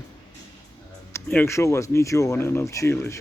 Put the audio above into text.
Якщо вас нічого не навчили.